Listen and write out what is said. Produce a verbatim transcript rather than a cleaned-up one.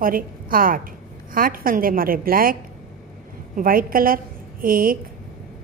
और आठ, आठ फंदे हमारे black, white colour एक।